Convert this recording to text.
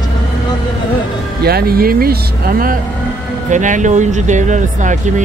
Yani yemiş ama Fenerli oyuncu devre arasında hakemin